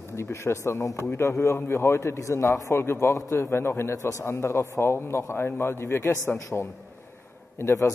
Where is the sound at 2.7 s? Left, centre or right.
Left.